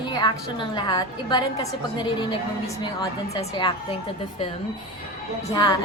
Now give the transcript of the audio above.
Yung reaction ng lahat. Iba rin kasi pag naririnig mo mismo yung audiences reacting to the film. Yeah.